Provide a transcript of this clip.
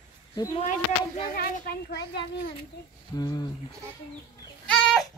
मोर तो इतना सारे पानी खोज जाबी मनते।